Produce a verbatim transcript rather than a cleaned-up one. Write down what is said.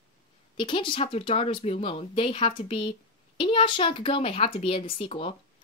They can't just have their daughters be alone. They have to be... Inuyasha and Kagome have to be in the sequel.